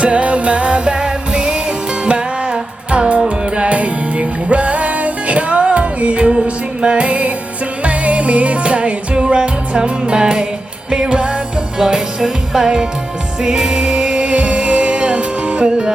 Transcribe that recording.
เธอมาแบบนี้มาเอาอะไรยังรักเขาอยู่ใช่ไหมจะไม่มีใจจะรั้งทำไม ไม่รักก็ปล่อยฉันไปเสียเวลา